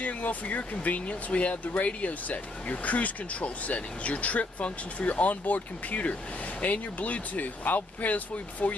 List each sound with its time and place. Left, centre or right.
0.0 s speech: left